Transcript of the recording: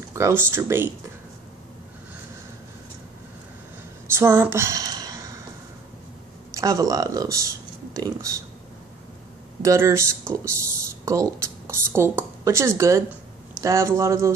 Grouster bait. Swamp. I have a lot of those things. Gutter skulk, which is good. I have a lot of those.